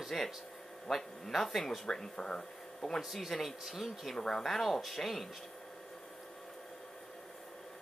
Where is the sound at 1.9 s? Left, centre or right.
Centre.